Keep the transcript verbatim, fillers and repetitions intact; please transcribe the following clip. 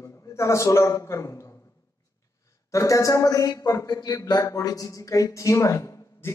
म्हणजे त्याला solar cooker म्हणतो आपण. तर त्याच्यामध्ये परफेक्टली ब्लॅक बॉडीची जी काही थीम आहे, जी.